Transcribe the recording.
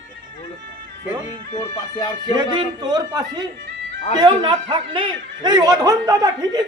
সেদিন তোর পাশে আর কেউ না সেদিন তোর পাশে কেউ না থাকলে এই অধম দাদা ঠিকই।